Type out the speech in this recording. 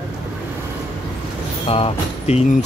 啊，電。